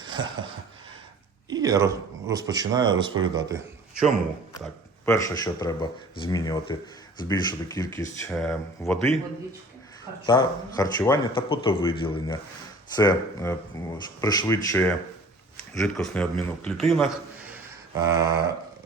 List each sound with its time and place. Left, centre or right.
0.0 s a sound: centre
1.5 s a man's voice: centre
4.6 s speech: centre
10.2 s a man's voice: centre